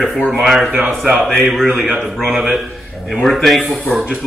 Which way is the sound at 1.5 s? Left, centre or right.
Centre.